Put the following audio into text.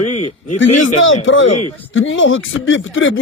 Ты не знал правил. Ты много к себе требуешь.